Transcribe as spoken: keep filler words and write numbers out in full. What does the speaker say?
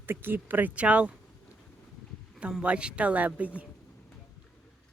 Такий причал. Там, бачите, лебеді.